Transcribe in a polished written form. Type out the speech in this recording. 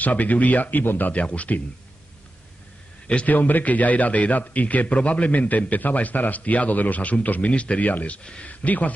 Sabiduría y bondad de Agustín. Este hombre, que ya era de edad y que probablemente empezaba a estar hastiado de los asuntos ministeriales, dijo a